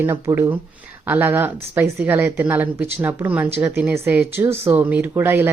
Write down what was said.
అయినప్పుడు అలాగా స్పైసీగా తినాలనిపించినప్పుడు మంచిగా తినేసేయచ్చు. సో మీరు కూడా ఇలా.